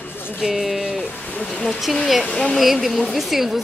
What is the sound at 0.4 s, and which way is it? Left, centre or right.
Speech, centre.